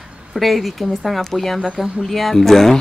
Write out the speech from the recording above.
Freddy, que me están apoyando acá en Juliaca.